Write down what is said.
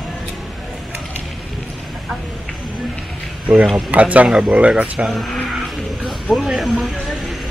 Tuh yang kacang nggak boleh kacang. Nggak boleh emang.